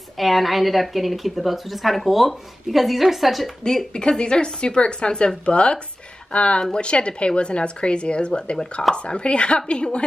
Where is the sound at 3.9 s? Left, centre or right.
Left.